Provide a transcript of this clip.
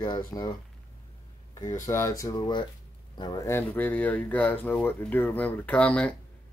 You guys know. Your side silhouette. Now, at the end of the video, you guys know what to do. Remember to comment.